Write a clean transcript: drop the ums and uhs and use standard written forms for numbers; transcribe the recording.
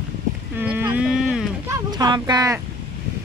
ชอบก็